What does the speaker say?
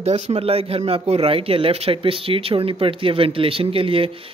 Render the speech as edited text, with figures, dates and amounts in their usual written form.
10 मरला घर में आपको राइट या लेफ़्ट साइड पे स्ट्रीट छोड़नी पड़ती है वेंटिलेशन के लिए।